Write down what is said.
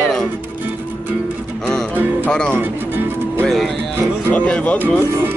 Hold on. Hold on. Wait. Okay, vocals.